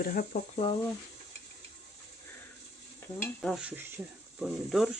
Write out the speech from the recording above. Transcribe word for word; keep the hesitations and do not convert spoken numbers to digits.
Я поклала. Так, нашу ще помідор.